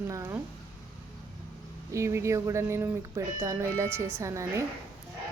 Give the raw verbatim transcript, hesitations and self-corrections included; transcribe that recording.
ఈ వీడియో కూడా నేను మీకు పెడతాను ఎలా చేశానని.